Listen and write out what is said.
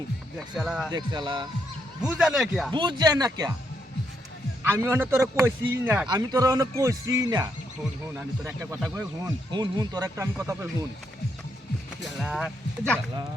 দেখছালা। দেখছালা। বুঝে না কিয়া? বুঝছে না কিয়া? আমি অনেক তোরা কইছি না। আমি তোরা অনেক কইছি না। হুন হুন, আমি তোর একটা কথা কই, হুন। হুন হুন, তোর একটা আমি কথা কই, হুন। শালা, যা।